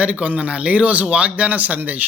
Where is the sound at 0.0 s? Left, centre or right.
Right.